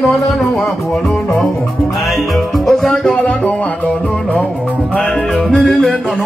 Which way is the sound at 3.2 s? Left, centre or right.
Centre.